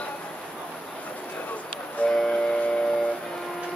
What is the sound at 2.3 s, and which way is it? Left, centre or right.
Train, left.